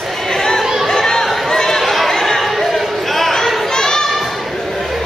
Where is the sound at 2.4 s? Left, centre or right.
Centre.